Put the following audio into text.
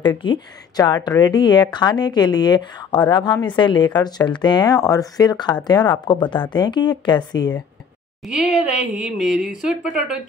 की चाट रेडी है खाने के लिए। और अब हम इसे लेकर चलते हैं और फिर खाते हैं और आपको बताते हैं कि ये कैसी है। ये रही मेरी स्वीट पोटैटो।